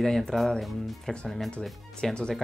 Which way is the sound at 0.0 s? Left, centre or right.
Centre.